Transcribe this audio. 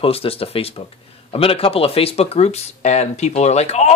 Post this to Facebook. I'm in a couple of Facebook groups, and people are like, oh,